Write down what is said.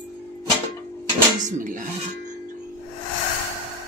बिस्मिल्लाह।